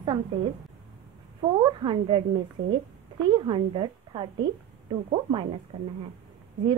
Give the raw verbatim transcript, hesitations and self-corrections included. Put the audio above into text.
Sum says four hundred में से three hundred thirty two को माइनस करना है।